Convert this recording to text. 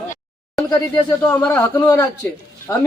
બંધ કરી દેશે તો અમારા હકનું અનાજ છે. અમે.